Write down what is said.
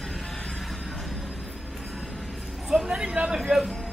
Som na ne nyinaa bɛhwie agu.